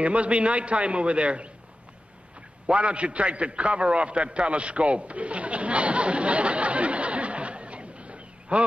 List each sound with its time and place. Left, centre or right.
0.0 s a man's voice: right
2.7 s a man's voice: right